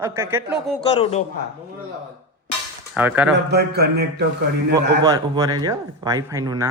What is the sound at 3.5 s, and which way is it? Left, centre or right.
Speech, right.